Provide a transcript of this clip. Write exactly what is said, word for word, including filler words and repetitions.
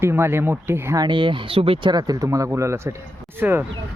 Team आली मोठी आणि शुभेच्छा राहतील तुम्हाला गुलालासाठी. स.